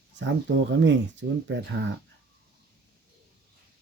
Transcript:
สามตัวก็มี 085